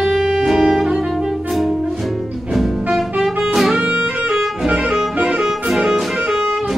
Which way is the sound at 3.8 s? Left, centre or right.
Right.